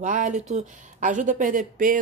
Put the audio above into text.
hálito, ajuda a perder peso.